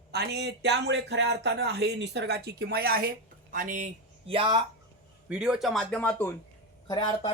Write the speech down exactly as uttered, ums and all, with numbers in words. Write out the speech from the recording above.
आणि त्यामुळे खऱ्या अर्थानं ही निसर्गाची किमया आहे. आणि या व्हिडिओच्या माध्यमातून खऱ्या अर्थानं.